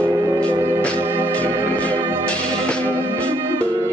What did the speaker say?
(no speech)